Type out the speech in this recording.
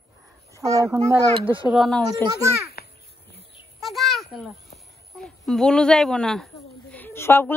সবাই এখন মেলার উদ্দেশ্যে রওনা হইতেছি। বলু যাইব না সবগুলো।